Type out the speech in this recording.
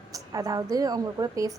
அதாவது அவங்க கூட பேச.